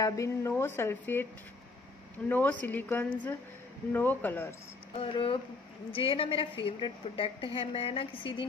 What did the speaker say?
No sulphate, no silicones, no colours. और ये ना मेरा फेवरेट प्रोडक्ट है। मैं ना किसी दिन।